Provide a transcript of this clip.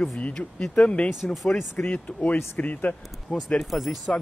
O vídeo e também, se não for inscrito ou inscrita, considere fazer isso agora.